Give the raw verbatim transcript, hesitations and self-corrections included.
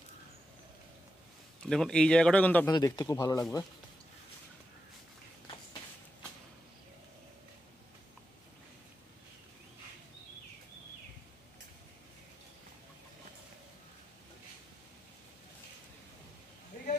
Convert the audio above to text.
দেখুন এই জায়গাটা কিন্তু আপনাদের দেখতে খুব ভালো লাগবে।